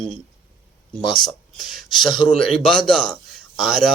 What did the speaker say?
മാസം. ഷഹ്റുൽ ഇബാദ,